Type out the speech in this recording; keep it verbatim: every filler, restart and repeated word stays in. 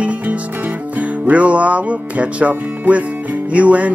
Real law will catch up with you and